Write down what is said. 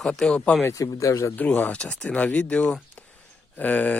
Хватило пам'яті, буде вже друга частина відео.